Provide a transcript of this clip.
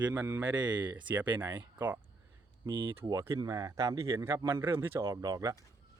มันไม่ได้เสียไปไหน ก็ มีถั่วขึ้นมาตามที่เห็นครับ มันเริ่มที่จะออกดอกแล้ว